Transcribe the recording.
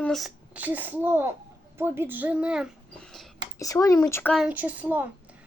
У нас число побіджене. Сьогодні ми чекаємо число.